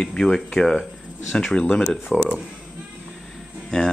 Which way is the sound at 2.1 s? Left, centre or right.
Left.